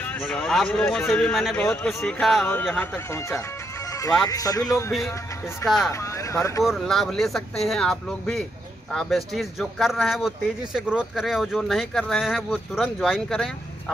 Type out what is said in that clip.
आप लोगों से भी मैंने बहुत कुछ सीखा और यहाँ तक पहुँचा। तो आप सभी लोग भी इसका भरपूर लाभ ले सकते हैं। आप लोग भी वेस्टीज जो कर रहे हैं वो तेज़ी से ग्रोथ करें और जो नहीं कर रहे हैं वो तुरंत ज्वाइन करें।